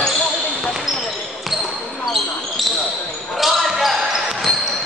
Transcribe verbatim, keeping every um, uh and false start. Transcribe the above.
Ihan hyvin kyllä.